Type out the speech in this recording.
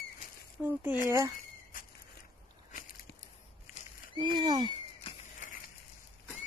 มึงตีวะ นี่ไง